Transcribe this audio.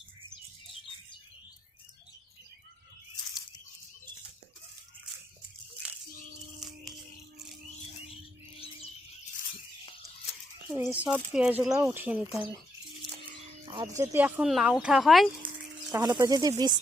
এই সব পেঁয়াজগুলো উঠিয়ে নিতে হবে। আর যদি এখন না ওঠা হয় তাহলে পরে যদি বৃষ্টি।